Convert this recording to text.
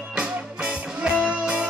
(no speech)